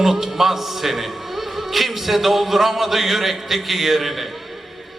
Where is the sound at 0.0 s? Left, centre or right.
Centre.